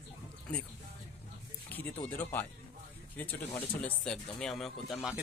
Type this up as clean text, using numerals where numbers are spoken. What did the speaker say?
দেখুন খিদে তো ওদেরও পায়, খিদে চোটে ঘরে চলে এসছে একদম। ম্যাও ম্যাও করতে। আর মাকে।